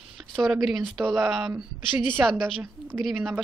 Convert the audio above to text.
40 гривен стоило, 60 даже гривен.